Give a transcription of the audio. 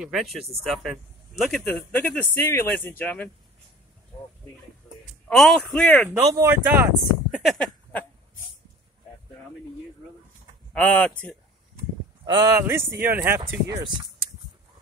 Adventures and stuff. And look at the scenery, ladies and gentlemen. All clean and clear. All clear, no more dots. After how many years, brother? At least a year and a half, 2 years.